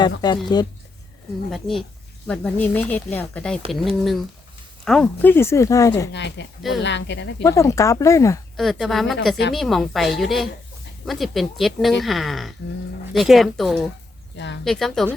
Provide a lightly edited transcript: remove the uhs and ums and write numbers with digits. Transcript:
887 บัดนี้แม่เฮ็ดแล้วก็ได้เป็น11 เอ้าคือสิซื้อง่ายแท้ ง่ายแท้บนล่างแค่นั้นนะพี่ บ่ต้องกลับเลยน่ะ เออ แต่ว่ามันก็สิมีหม่องไปอยู่เด้ มันสิเป็น715 เลขสามตัว จ้า เลขสามตัวมัน